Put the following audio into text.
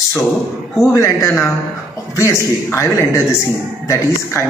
So, who will enter now? Obviously, I will enter the scene, that is